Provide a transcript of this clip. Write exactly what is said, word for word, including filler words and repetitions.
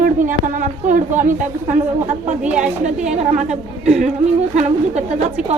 পড়বি না এখন আমার পড়বো আমি। তাই ওখানে হাত পা দিয়ে আসলো, দিয়ে এবার আমাকে আমি ওখানে উজু করতে যাচ্ছি।